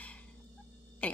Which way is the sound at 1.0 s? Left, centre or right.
Left.